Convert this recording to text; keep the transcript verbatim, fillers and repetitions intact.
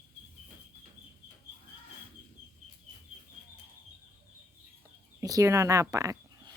คิวนอนอาปาก